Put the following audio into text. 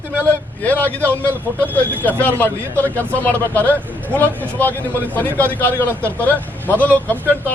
ಮೇಲೆ ಏನಾಗಿದೆ, ಅವನ ಮೇಲೆ ಕೊಟ್ಟಂತ ಇದಕ್ಕೆ FIR ಮಾಡಲಿ. ಈ ತರ ಕೆಲಸ ಮಾಡ್ಬೇಕಾದ್ರೆ ಕೂಲಂಕುಷವಾಗಿ ನಿಮ್ಮಲ್ಲಿ ತನಿಖಾಧಿಕಾರಿಗಳಂತ ಇರ್ತಾರೆ. ಮೊದಲು ಕಂಪ್ಲೇಂಟ್.